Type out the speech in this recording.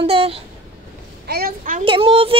There. Get moving.